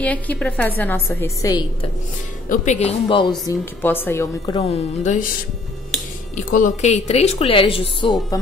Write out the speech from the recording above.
E aqui para fazer a nossa receita, eu peguei um bolzinho que possa ir ao micro-ondas e coloquei 3 colheres de sopa.